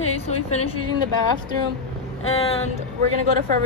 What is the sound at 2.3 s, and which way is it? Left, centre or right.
Speech, centre.